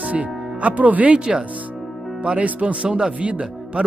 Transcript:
Aproveite-as para a expansão da vida, para